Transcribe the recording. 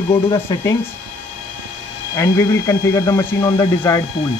Go to the settings and we will configure the machine on the desired pool.